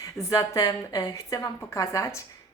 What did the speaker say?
Zatem chcę Wam pokazać,